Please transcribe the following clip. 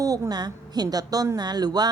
กนะ เห็นแต่ต้นนะ หรือว่า